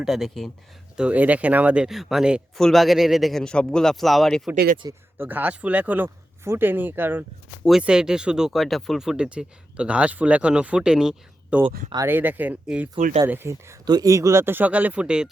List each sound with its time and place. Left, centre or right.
0.0 s a man's voice: centre
0.9 s speech: centre
1.9 s a man's voice: centre
3.4 s speech: centre
5.1 s speech: right
6.4 s speech: right
7.8 s speech: centre
9.0 s speech: centre; by 13.5 s right
13.8 s speech: right
14.1 s speech: right
14.4 s speech: right